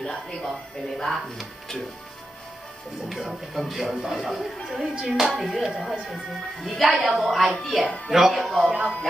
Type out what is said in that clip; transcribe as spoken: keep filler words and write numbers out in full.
啦，呢個明唔明白？嗯，知。OK 啦，今次可以打晒。就可以轉翻嚟呢度就開始少。而家有冇 idea？有。呢一個。